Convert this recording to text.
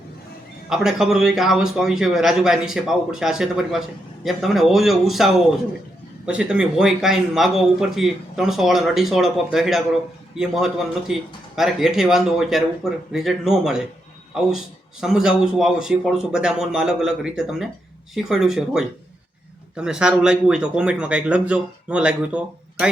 આપણે ખબર હોય કે આ વસ્તુ આવી છે, હવે રાજુભાઈ નીચે પાવું પડશે, આ છે તમારી પાસે. એમ તમને હોવો જોઈએ, ઉત્સાહ હોવો જોઈએ. પછી તમે હોય કાંઈ માગો, ઉપરથી 300 વાળો 250 વાળો પપ દહીડા કરો, એ મહત્વનું નથી. ક્યારેક હેઠે વાંધો હોય ત્યારે ઉપર રિઝલ્ટ ન મળે. આવું સમજાવું છું, આવું શીખવાડું છું, બધા મોલમાં અલગ અલગ રીતે તમને શીખવાડ્યું છે રોજ. તમને સારું લાગ્યું હોય તો કોમેન્ટમાં કંઈક લખજો, ન લાગ્યું તો.